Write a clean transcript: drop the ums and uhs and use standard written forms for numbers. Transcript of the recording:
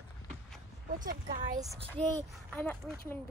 What's up, guys? Today I'm at Richmond.